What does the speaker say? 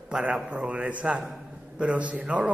Para progresar. Pero si no lo